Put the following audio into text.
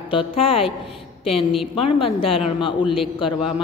થાય તેની પણ બંધારણમાં ઉલ્લેખ કરવામાં.